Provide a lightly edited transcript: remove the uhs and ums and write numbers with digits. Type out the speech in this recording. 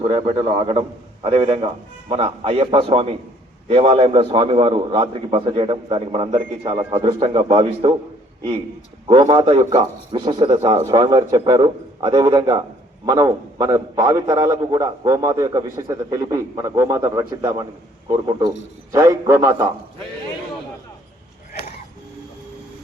సూర్యాపేటలో ఆగడం, అదేవిధంగా మన అయ్యప్ప స్వామి దేవాలయంలో స్వామివారు రాత్రికి బస చేయడం, దానికి మనందరికీ చాలా అదృష్టంగా భావిస్తూ ఈ గోమాత యొక్క విశిష్టత స్వామివారు చెప్పారు. అదేవిధంగా మనం మన భావి తరాలకు కూడా గోమాత యొక్క విశిష్టత తెలిపి మన గోమాతను రక్షిద్దామని కోరుకుంటూ జై గోమాత.